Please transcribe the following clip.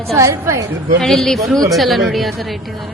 ಸ್ವಲ್ಪ. ಅಂಡ್ ಇಲ್ಲಿ ಫ್ರೂಟ್ಸ್ ಎಲ್ಲ ನೋಡಿ ಯಾವ ಥರ ಇಟ್ಟಿದ್ದಾರೆ.